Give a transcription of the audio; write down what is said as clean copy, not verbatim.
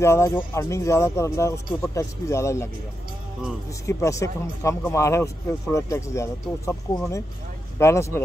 ज़्यादा जो अर्निंग ज़्यादा कर रहा है उसके ऊपर टैक्स भी ज़्यादा लगेगा, जिसके पैसे कम कम कमा रहा है उस पर थोड़ा टैक्स ज़्यादा, तो सबको उन्होंने बैलेंस में।